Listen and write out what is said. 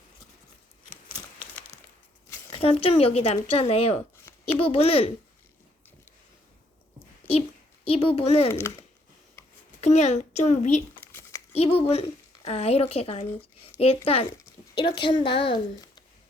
그 다음 좀 여기 남잖아요. 이 부분은 그냥 좀 이 부분, 아, 이렇게가 아니지. 일단 이렇게 한 다음.